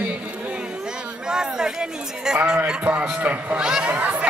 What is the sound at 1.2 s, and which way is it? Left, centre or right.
Speech, centre.